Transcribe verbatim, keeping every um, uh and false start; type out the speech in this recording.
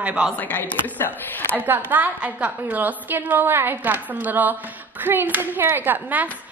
Eyeballs like I do. So I've got that. I've got my little skin roller. I've got some little creams in here. I got mess.